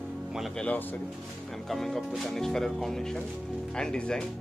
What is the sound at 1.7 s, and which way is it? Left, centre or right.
Speech, centre.